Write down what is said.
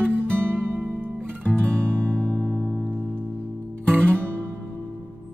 (no speech)